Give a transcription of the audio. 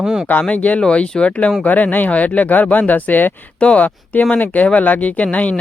હું કામે ગયેલો હોઈશું એટલે હું ઘરે નહીં હોય, એટલે ઘર બંધ હશે. તો તે મને કહેવા લાગી કે નહીં.